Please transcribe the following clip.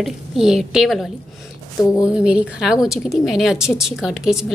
ये टेबल वाली, तो वो भी मेरी ख़राब हो चुकी थी। मैंने अच्छी अच्छी काट के इसमें।